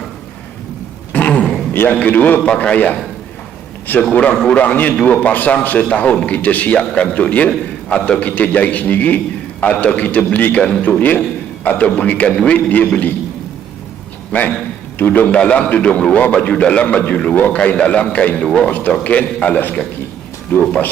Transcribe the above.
Yang kedua, pakaian. Sekurang-kurangnya dua pasang setahun kita siapkan untuk dia, atau kita jahit sendiri, atau kita belikan untuk dia, atau berikan duit dia beli. Tudung dalam, tudung luar, baju dalam, baju luar, kain dalam, kain luar, stokin, alas kaki. Dua pasang.